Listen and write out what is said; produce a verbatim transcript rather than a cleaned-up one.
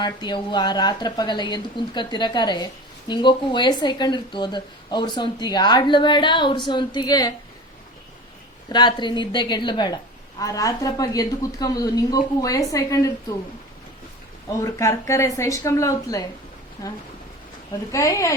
ಮಾಡ್ತೀಯವು ಆ ರಾತ್ರ ಪಗಲ ಎದ್ದು ಕುಂತ್ಕತಿರಕಾರೆ ನಿಂಗೋಕು ವಯಸ್ಸು ಐಕೊಂಡಿರ್ತು. ಅದು ಅವ್ರ ಸೊಂತಿಗೆ ಆಡ್ಲು ಬೇಡ, ಅವ್ರ ಸೊಂತಿಗೆ ರಾತ್ರಿ ನಿದ್ದೆ ಗೆಡ್ಲು ಬೇಡ. ಆ ರಾತ್ರಪ್ಪ ಗೆದ್ದು ಕುತ್ಕೊಂಬುದು ನಿಂಗೋಕು ವಯಸ್ಸು ಐಕೊಂಡಿರ್ತು. ಅವ್ರ ಕರ್ಕರೆ ಸಹಿಸ್ಕೊಂಬ್ಲ ಉತ್ಲೆ. ಅದಕ್ಕಾಯಿ.